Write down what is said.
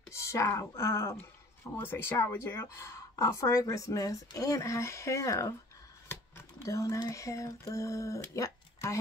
Shower, I want to say shower gel, fragrance mist, and I have, don't I have the, yep, I